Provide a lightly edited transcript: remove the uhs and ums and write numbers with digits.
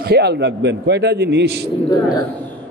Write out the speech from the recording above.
খেয়াল রাখবেন, কয়টা জিনিস?